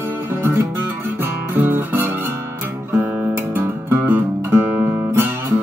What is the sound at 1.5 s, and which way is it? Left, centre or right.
Guitar, right.